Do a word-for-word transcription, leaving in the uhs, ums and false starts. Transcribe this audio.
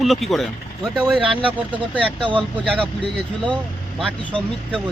পুড়লো কি করে? ওটা ওই রান্না করতে করতে একটা অল্প জায়গা পুড়ে গেছিলো, বাকি সব মিথ্যে।